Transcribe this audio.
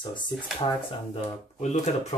So 6 packs, and we look at the